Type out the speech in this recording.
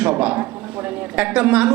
সভা। একটা মানুষ।